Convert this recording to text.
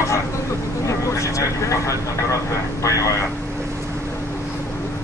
Начинается спасательная операция боевая.